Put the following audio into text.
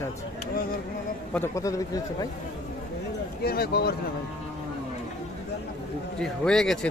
আচ্ছা, কত কত বিক্রি হচ্ছে ভাই? ভাই খবর না ভাই, বিক্রি হয়ে গেছে।